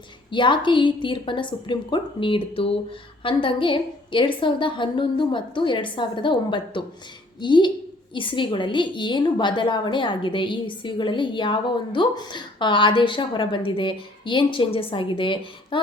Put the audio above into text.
ಯಾಕೆ ಈ ತೀರ್ಪನ್ನು ಸುಪ್ರೀಂ ಕೋರ್ಟ್ ನೀಡ್ತು ಅಂದಂಗೆ 2011 ಮತ್ತು 2009 ಈ ಇಸ್ವಿಗಳಲ್ಲಿ ಏನು ಬದಲಾವಣೆ ಆಗಿದೆ, ಈ ಇಸ್ವಿಗಳಲ್ಲಿ ಯಾವ ಒಂದು ಆದೇಶ ಹೊರಬಂದಿದೆ, ಏನು ಚೇಂಜಸ್ ಆಗಿದೆ.